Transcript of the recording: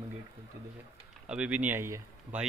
Gate खोलती देखो, अभी भी नहीं आई है भाई।